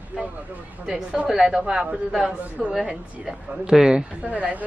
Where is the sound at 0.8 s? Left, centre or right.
Centre.